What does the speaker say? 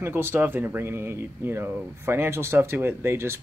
Technical stuff. They didn't bring any, financial stuff to it. They just